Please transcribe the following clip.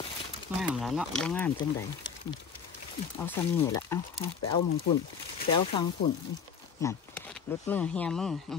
งามแล้วเนาะ บ่งามจังใด เอาส่ำนี่ล่ะ เอาไปเอาหม่องพุ้น ไปเอาฝั่งพุ้น นั่น หลุดมือ เหี่ยมือ